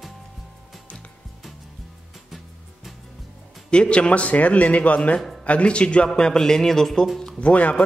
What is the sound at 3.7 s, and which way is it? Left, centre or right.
A man's voice, left.